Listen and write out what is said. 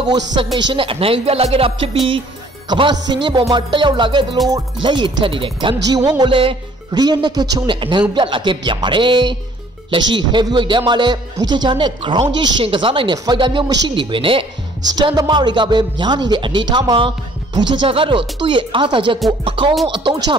ကို submission နဲ့အနိုင်ပြလာခဲ့တာဖြစ်ပြီး ကမ္ဘာစင်မြင့်ပေါ်မှာတက်ရောက်လာခဲ့သလို လက်ရည်ထက်နေတဲ့ဂမ်ဂျီဝွန်ကိုလည်း rear naked choke နဲ့အနိုင်ပြလာခဲ့ပြန်ပါတယ်။ လက်ရှိ heavyweight တန်းမှာလည်း ဘူချာချာနဲ့ ground ကြီးရှင်ကစားနိုင်တဲ့ fighter မျိုးမရှိနေပေနဲ့ stand သမားတွေကပဲများနေတဲ့အနေထားမှာ ဘူချာချာကတော့သူ့ရဲ့အားသာချက်ကိုအကောင်းဆုံးအသုံးချ